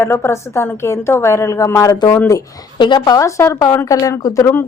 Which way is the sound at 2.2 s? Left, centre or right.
Left.